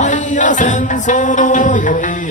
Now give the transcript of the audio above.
いや戦争のよい。